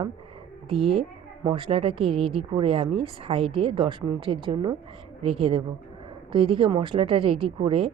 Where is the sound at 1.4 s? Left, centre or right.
Right.